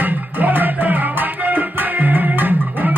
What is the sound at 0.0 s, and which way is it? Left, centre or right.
Music, right.